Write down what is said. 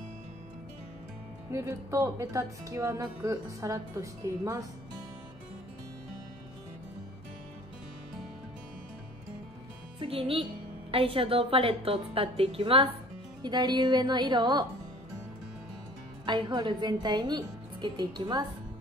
塗るとベタつきはなくサラッとしています。次にアイシャドウパレットを使っていきます。左上の色をアイホール全体につけていきます。